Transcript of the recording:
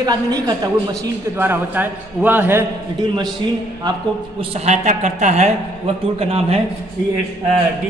एक आदमी नहीं करता, वो मशीन के द्वारा होता है। वह है ड्रिल मशीन, आपको वो सहायता करता है। वह टूल का नाम है ये।